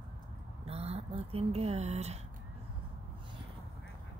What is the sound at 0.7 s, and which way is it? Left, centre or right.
Speech, right.